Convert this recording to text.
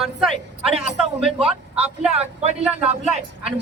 वारसा आहे आणि असा उमेदवार आपल्या आटपाडीला लाभलाय आणि.